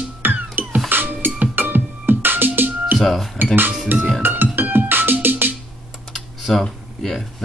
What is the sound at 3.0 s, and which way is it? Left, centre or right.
Speech, centre.